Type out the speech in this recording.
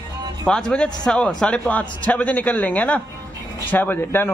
5 बजे, 5:30, 6 बजे निकल लेंगे ना, 6 बजे डन।